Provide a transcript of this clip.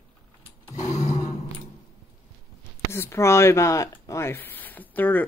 This is probably about my third